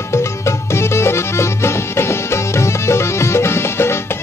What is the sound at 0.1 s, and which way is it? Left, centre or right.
Music, left.